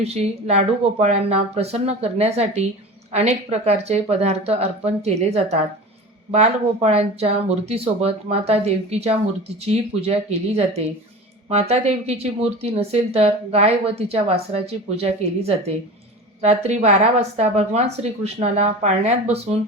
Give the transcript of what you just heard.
दिवशी लाडू गोपाळांना प्रसन्न करण्यासाठी अनेक प्रकारचे पदार्थ अर्पण केले जातात. बालगोपाळांच्या मूर्तीसोबत माता देवकीच्या मूर्तीचीही पूजा केली जाते. माता देवकीची मूर्ती नसेल तर गाय व तिच्या वासराची पूजा केली जाते. रात्री 12 वाजता भगवान श्रीकृष्णाला पाळण्यात बसून.